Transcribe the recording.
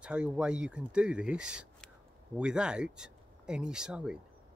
Tell you a way you can do this without any sewing.